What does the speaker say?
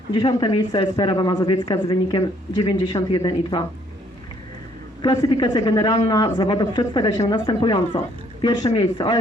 Dziesiąte miejsce OSP Rawa Mazowiecka z wynikiem 91,2. Klasyfikacja generalna zawodów przedstawia się następująco. Pierwsze miejsce.